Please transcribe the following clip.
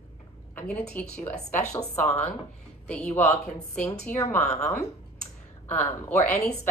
I'm going to teach you a special song that you all can sing to your mom, or any